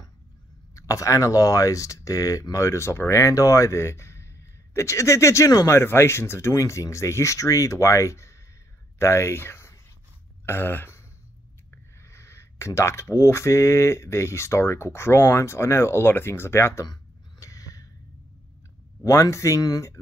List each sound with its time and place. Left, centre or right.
0.7 s speech: left
5.7 s speech: left
16.8 s throat clearing: left
19.3 s speech: left